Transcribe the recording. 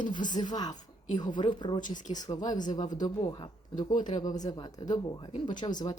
Він взивав і говорив пророчеські слова, і взивав до Бога. До кого треба взивати? До Бога. Він почав взивати.